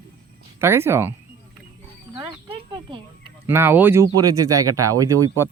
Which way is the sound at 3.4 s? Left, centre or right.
Centre.